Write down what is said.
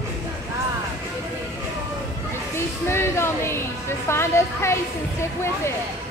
Just be smooth on these. Just find those pace and stick with it.